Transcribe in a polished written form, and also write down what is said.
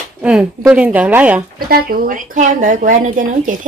Ừ, bữa lên đỡ lấy à? Cái ta cũng khó đợi của anh cho nó chạy.